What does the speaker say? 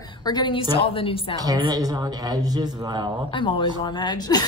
We're getting used to all the new sounds. Hannah is on edge as well. I'm always on edge.